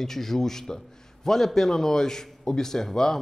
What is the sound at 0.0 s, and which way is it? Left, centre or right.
A man's voice, centre.